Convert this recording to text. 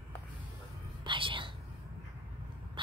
Bye, Shayla.